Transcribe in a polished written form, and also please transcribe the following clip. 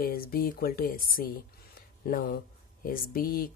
SB equal to SC. Now SB.